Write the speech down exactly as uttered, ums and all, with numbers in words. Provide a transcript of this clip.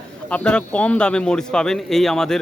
আপনারা কম দামে মরিচ পাবেন এই আমাদের।